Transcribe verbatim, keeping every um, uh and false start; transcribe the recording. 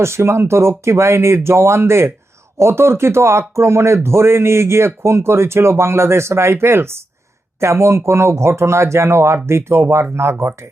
সীমান্ত রক্ষী বাহিনীর জওয়ানদের অতর্কিত আক্রমণে ধরে নিয়ে গিয়ে খুন করেছিল বাংলাদেশ রাইফেলস, তেমন কোনো ঘটনা যেন আর দ্বিতীয়বার না ঘটে।